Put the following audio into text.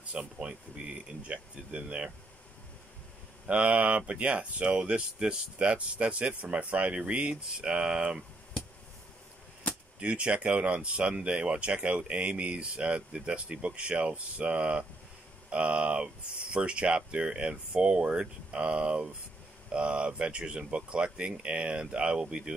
Some point to be injected in there. But yeah, so that's it for my Friday reads. Do check out on Sunday. Well, check out Amy's at the Dusty Bookshelf's first chapter and forward of Ventures in Book Collecting, and I will be doing.